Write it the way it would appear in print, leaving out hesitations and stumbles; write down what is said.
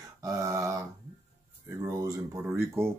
It grows in Puerto Rico.